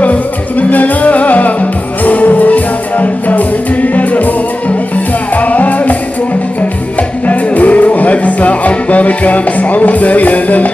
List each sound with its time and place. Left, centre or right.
0.0 s music: left
7.0 s music: left